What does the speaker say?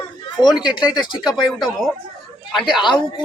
ఫోన్కి ఎట్లయితే stick up అయి ఉంటామో, అంటే ఆవుకు.